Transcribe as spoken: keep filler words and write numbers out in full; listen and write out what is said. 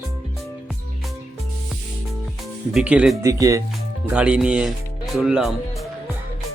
বিকেলের দিকে গাড়ি নিয়ে চললাম।